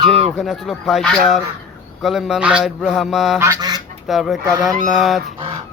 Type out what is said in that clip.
ওখানে আসলে fighter, কলেম্বান light Brahma, তারপরে কাদারনাথ।